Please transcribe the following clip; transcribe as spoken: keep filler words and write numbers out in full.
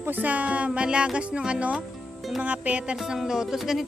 Po sa malagas ng ano, ng mga petals ng lotus. Ganito.